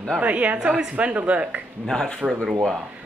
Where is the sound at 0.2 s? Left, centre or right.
Right.